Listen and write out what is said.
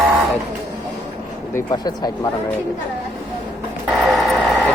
দুই পাশে সাইড মারানো হয়ে গেছে।